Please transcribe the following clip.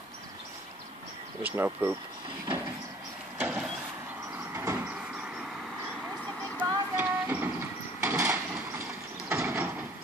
There's no poop. Where's the big bogger?